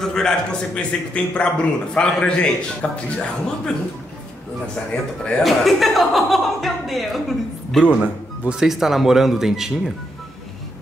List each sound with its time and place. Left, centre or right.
0.0 s a man's voice: centre
5.4 s speech: centre